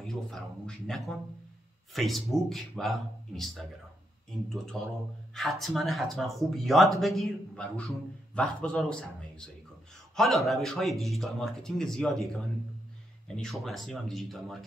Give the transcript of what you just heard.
رو فراموش نکن، فیسبوک و اینستاگرام، این دوتا رو حتما حتما خوب یاد بگیر و روشون وقت بذار و سرمایه گذاری کن. حالا روش های digital marketing زیادیه که من یعنی شغل اصلی من digital.